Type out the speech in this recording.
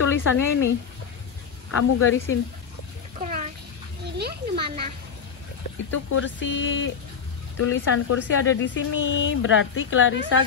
Tulisannya ini. Kamu garisin. Ini gimana? Itu kursi. Tulisan kursi ada di sini. Berarti Clarissa